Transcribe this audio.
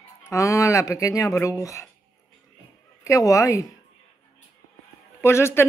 Ah, la pequeña bruja. ¡Qué guay! Pues este